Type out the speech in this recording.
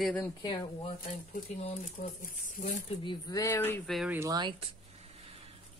Didn't care what I'm putting on because it's going to be very, very light.